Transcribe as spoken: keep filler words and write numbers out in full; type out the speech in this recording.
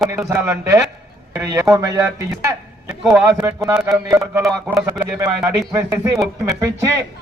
నిధులు మీరు ఎక్కువ మెజార్టీ ఇస్తే, ఎక్కువ ఆశ పెట్టుకున్నారు కదా నియోజకవర్గంలో మా కుటుంబ సభ్యులు చెప్పి ఆయన అడిగి చేసి ఒప్పి మెప్పించి.